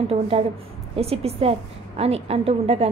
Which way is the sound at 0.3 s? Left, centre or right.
Right.